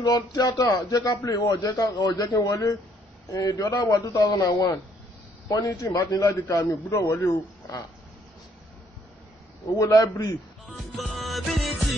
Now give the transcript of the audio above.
Lọ tíátà, jẹ́ ká play, wọ́n jẹ́ kí n wọlé. The other one, 2001, wọ́n ní tí n bá ti ní ID card, mi ò gbúdọ̀ wọlé o. Ah. Owó library.